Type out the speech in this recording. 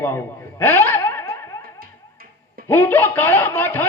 આવું. હે, હું તો કાળા માથા.